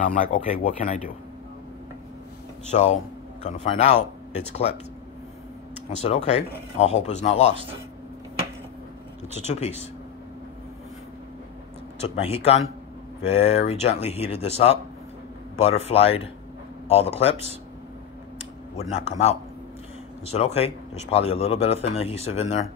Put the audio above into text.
I'm like, okay, what can I do? So, gonna find out, it's clipped. I said, okay, all hope is not lost. It's a two-piece. Took my heat gun, very gently heated this up, butterflied all the clips, would not come out. I said, okay, there's probably a little bit of thin adhesive in there.